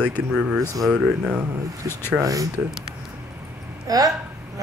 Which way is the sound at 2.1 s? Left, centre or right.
Right.